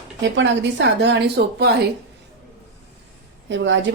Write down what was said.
हे पण अगदी साधं आणि सोपं आहे. हे बघा, अजिबात.